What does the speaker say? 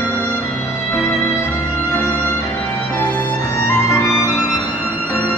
(no speech)